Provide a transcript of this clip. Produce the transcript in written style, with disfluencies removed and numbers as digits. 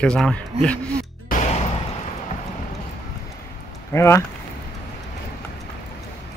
Esame, via. Come va?